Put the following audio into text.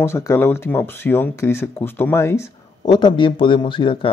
Vamos acá a la última opción que dice Customize, o también podemos ir acá